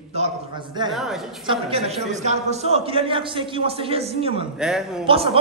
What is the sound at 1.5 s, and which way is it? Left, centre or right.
A man's voice, centre.